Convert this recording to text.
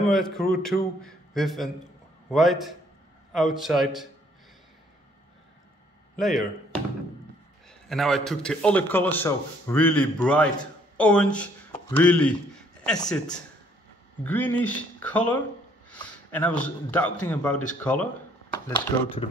Hammerhead Karoo 2 with a white outside layer. And now I took the other color, so really bright orange, really acid greenish color. And I was doubting about this color. Let's go to the